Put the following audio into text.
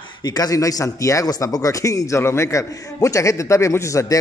Y casi no hay Santiagos tampoco aquí en Solomeca. Mucha gente también, muchos Santiago.